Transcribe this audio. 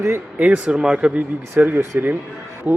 Şimdi Acer marka bir bilgisayarı göstereyim. Bu